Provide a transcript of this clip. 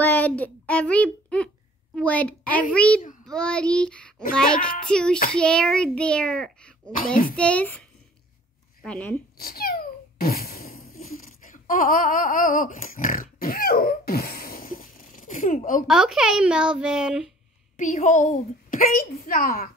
Would everybody like to share their lists? Brennan. Oh. Okay, Melvin. Behold, pizza!